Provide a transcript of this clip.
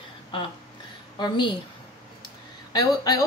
Or me. I